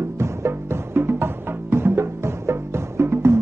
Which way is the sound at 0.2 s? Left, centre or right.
Right.